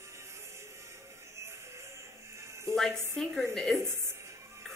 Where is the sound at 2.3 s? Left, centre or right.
Right.